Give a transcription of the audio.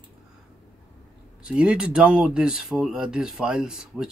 So you need to download these files, which